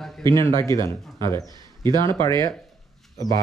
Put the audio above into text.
പിന്നെ ഉണ്ടാക്കിയതാണ്. അതെ, ഇതാണ് പഴയ.